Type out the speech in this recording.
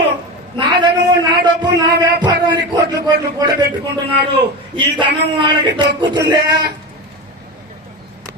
నా ధనము, నా డబ్బు, నా వ్యాపారం అని కోట్లు కోట్లు కూడబెట్టుకుంటున్నారు. ఈ ధనం వాళ్ళకి దక్కుతుందే?